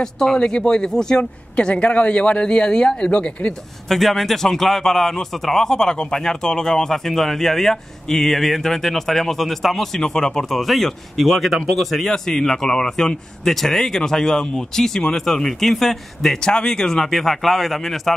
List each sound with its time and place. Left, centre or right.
0.0 s speech: centre
3.9 s a man's voice: centre